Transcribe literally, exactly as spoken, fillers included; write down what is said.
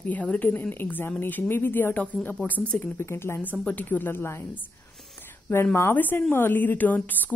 We have written in examination. Maybe they are talking about some significant lines, some particular lines. When Mavis and Marley returned to school,